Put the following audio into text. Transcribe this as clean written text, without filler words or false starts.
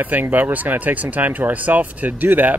Thing, but we're just going to take some time to ourselves to do that.